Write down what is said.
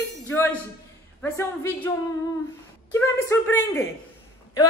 O vídeo de hoje vai ser um vídeo que vai me surpreender. Eu